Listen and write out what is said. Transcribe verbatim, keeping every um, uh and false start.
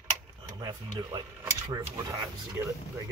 I'm having to do it like three or four times to get it.